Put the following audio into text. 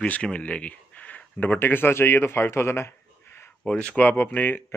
Piece की मिल जाएगी। दुपट्टे के साथ चाहिए तो 5000 है। और इसको आप अपनी